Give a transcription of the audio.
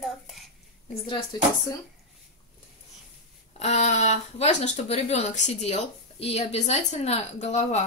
Здравствуйте, сын. Важно, чтобы ребенок сидел, и обязательно голова.